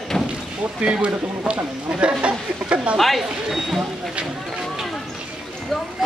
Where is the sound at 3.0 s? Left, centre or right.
Centre.